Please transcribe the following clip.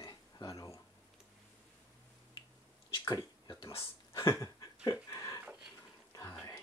しっかりやってます。はい。